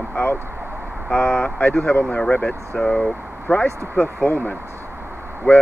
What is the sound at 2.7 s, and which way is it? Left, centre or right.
Speech, centre.